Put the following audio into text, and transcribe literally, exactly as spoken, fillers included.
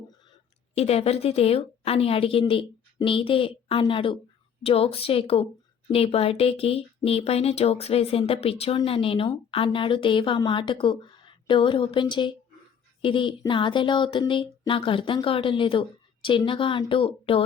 ఇదెవరిది దేవ్ అని అడిగింది. నీదే అన్నాడు. జోక్స్ చేయకు, నీ బర్త్డేకి నీపైన జోక్స్ వేసేంత పిచ్చోడ్నా నేను అన్నాడు దేవ్ ఆ మాటకు. డోర్ ఓపెన్ చేయి. ఇది నాదెలా అవుతుంది, నాకు అర్థం కావడం లేదు చిన్నగా అంటూ డోర్.